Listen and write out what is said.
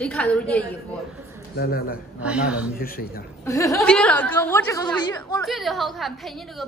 一看都是你的衣服。来来来，我拿着你去试一下。别了，哥，我这个东西我绝对好看，配你这个。